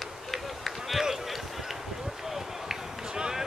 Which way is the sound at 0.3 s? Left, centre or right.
Centre.